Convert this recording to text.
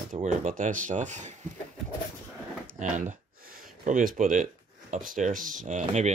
Not to worry about that stuff. And probably just put it upstairs, maybe.